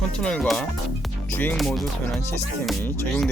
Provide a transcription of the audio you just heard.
컨트롤과 주행 모드 변환 시스템이 적용되어.